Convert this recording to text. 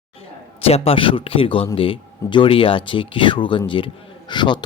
চেপা শুটকির গন্ধে জড়িয়ে আছে কিশোরগঞ্জের শত।